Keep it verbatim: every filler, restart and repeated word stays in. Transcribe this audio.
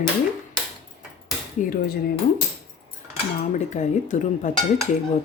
అండి. ఈరోజు నేను మామిడికాయ తురుము పచ్చడి చేయబోతున్నాను.